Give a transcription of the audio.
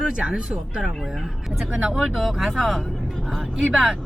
그러지 않을 수가 없더라고요. 어쨌거나 오늘도 가서 1박.